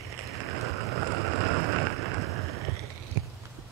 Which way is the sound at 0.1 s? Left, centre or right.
Right.